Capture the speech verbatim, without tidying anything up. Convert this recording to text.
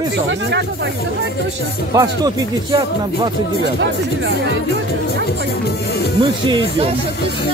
По сто пятьдесят на двадцать девятое. Мы все идем.